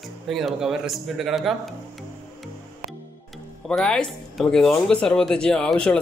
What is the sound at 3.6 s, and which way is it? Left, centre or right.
Speech, centre.